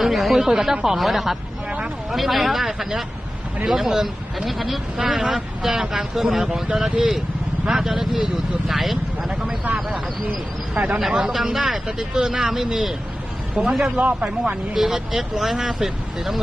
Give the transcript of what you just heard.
คุยกับเจ้าของรถนะครับ ไม่จำได้คันนี้ อันนี้รถผม สีน้ำเงิน คันนี้ใช่ครับแจ้งการเคลื่อนไหวของเจ้าหน้าที่ว่าเจ้าหน้าที่อยู่จุดไหน อันนั้นก็ไม่ทราบแล้วล่ะครับพี่ แต่ตอนไหน แต่ผมจำได้สติกเกอร์หน้าไม่มี ผมเพิ่งจะลอกไปเมื่อวานนี้ GSX 150สีน้ำเงิน